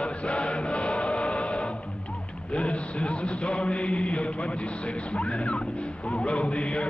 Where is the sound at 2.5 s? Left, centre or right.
Left.